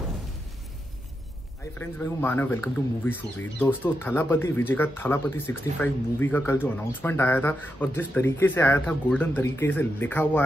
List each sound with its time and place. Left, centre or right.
1.8 s speech: centre